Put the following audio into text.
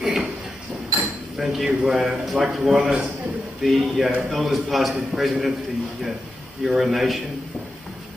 Thank you. I'd like to honour the elders past and present of the Eora Nation.